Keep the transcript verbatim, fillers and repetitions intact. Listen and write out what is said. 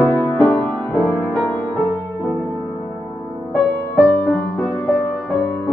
(no speech)